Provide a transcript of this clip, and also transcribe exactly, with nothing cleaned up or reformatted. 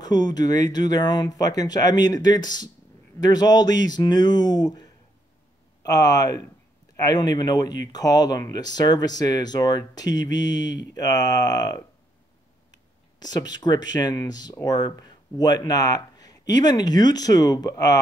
Do they do their own fucking show? I mean, there's, there's all these new, uh, I don't even know what you'd call them, the services or T V uh, subscriptions or whatnot. Even YouTube, uh,